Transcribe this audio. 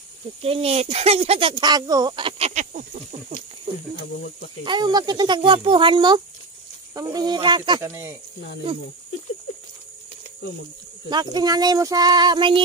Si Kinit, natatago. Abo magpakita. Ay, umakit ang kagwapuhan mo. Pambihira ka. Nanay mo. Bakit nanay mo sa Manila?